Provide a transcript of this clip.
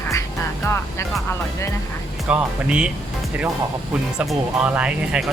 ค่ะก็แล้วก็อร่อยด้วยนะคะ ก็วันนี้เพชรก็ขอขอบคุณสบู่ออไลท์ใครๆก็